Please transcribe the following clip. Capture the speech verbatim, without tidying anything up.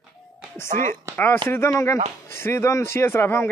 Sri ah Sridon onggen Sridon C S Rabha.